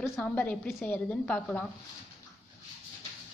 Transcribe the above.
சாம்பார் எப்படி செய்கிறதுன்னு பார்க்கலாம்.